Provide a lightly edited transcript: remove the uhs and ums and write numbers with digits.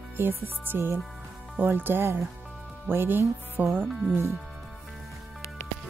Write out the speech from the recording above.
Is still all there, waiting for me.